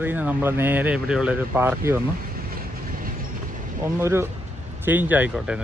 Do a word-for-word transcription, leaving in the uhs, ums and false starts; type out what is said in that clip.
നമ്മൾ നേരെ ഇവിടെയുള്ളൊരു പാർക്കിൽ വന്നു. ഒന്നൊരു ചേഞ്ച് ആയിക്കോട്ടെ എന്ന്.